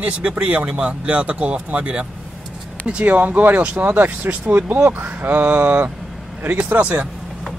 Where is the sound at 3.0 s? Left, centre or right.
Right.